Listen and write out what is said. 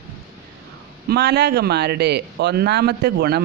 മാലാഖമാരുടെ ഒന്നാമത്തെ ഗുണം.